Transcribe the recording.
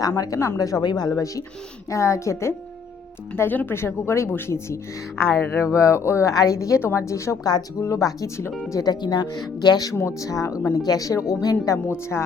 আমার কেন, আমরা সবাই ভালোবাসি খেতে, তাই জন্য প্রেশার কুকারেই বসিয়েছি। আর আর এইদিকে তোমার যেসব কাজগুলো বাকি ছিল, যেটা কিনা গ্যাস মোছা, মানে গ্যাসের ওভেনটা মোছা।